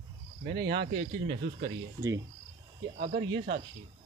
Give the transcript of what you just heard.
मैंने यहाँ के एक चीज़ महसूस करी है जी कि अगर ये साक्षी।